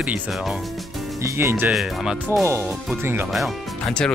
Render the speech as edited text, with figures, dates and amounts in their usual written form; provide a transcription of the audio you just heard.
있어요. 이게 이제 아마 투어 보트인가 봐요. 단체로.